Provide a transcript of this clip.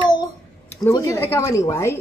But we'll give it a go anyway.